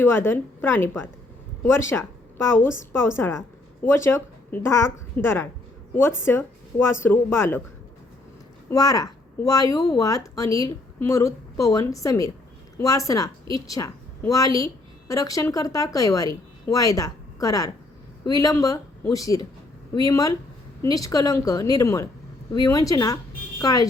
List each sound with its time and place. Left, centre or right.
0.0 s a woman's voice: centre
8.7 s a woman's voice: centre